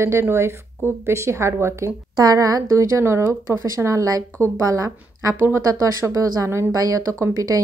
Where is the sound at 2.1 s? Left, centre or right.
Right.